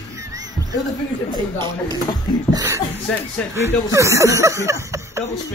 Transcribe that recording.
The fingertip take that one. Sense, we need double spin, double spin, double spin.